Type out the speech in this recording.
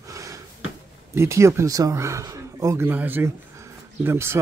The Ethiopians are organizing themselves.